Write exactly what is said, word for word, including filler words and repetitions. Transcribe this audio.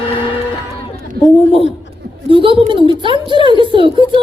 어머머, 누가 보면 우리 짠 줄 알겠어요. 그죠?